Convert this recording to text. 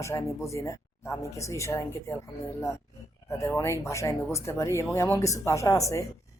আমি বুঝি না। আমি কিছু ইশারা ইঙ্গিতে আলহামদুলিল্লাহ তাদের অনেক ভাষায় আমি বুঝতে পারি এবং এমন কিছু ভাষা আছে।